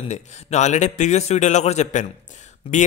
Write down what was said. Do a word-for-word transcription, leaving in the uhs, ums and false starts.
నేను already previous వీడియోలో కూడా చెప్పాను. బి.